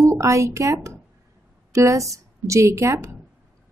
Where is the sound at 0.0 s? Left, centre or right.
Right.